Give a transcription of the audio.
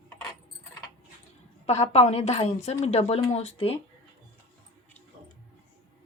पहा, 9.75 इंच. मी डबल मोजते.